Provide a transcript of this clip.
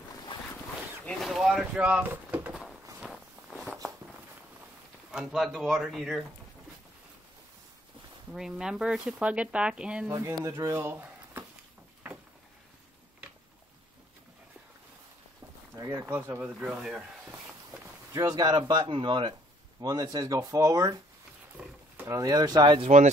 Into the water trough. Unplug the water heater. Remember to plug it back in. Plug in the drill. I get a close-up of the drill here. Drill's got a button on it. One that says go forward, and on the other side is one that